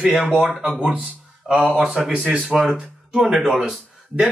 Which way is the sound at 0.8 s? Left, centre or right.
Right.